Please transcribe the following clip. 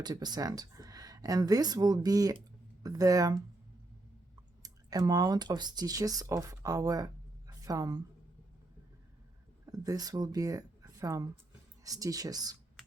30%. And this will be the amount of stitches of our thumb. This will be thumb stitches.